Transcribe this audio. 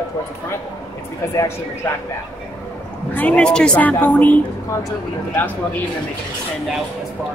Towards the front, it's because they actually retract back. Hi, Mr. Zamboni. There's a concert, when there's a basketball game, then they can extend out as far.